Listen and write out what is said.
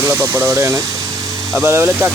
പപ്പടവടയാണ്. അപ്പോൾ അതേപോലെ.